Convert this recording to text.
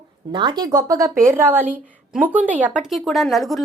నాకే గొప్పగా పేరు రావాలి. ముకుంద ఎప్పటికీ కూడా నలుగురు.